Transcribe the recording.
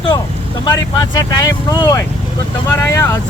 તો તમારી પાસે ટાઈમ ન હોય તો તમારા અહીંયા.